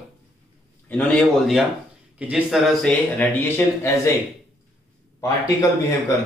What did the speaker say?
इन्होंने ये बोल दिया कि जिस तरह से radiation as a particle behave करता।